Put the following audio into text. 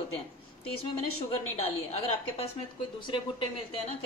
होते हैं। तो इसमें मैंने शुगर नहीं डाली है। अगर आपके पास में कोई दूसरे भुट्टे मिलते हैं ना,